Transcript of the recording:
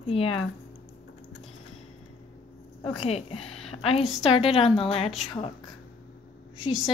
Yeah. Okay, I started on the latch hook. She said.